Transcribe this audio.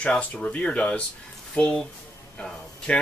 Shasta Revere does, full